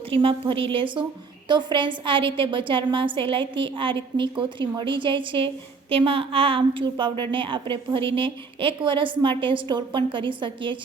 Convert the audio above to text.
કોથળીમાં ભરી લેશું. તો ફ્રેન્ડ્સ, આ રીતે બજારમાં સહેલાઈથી આ રીતની કોથળી મળી જાય છે. તેમાં આ આમચૂર પાવડરને આપણે ભરીને એક વર્ષ માટે સ્ટોર પણ કરી શકીએ છીએ.